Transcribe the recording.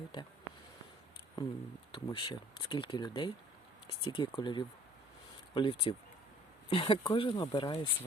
Тому що скільки людей, стільки кольорів олівців. Кожен обирає.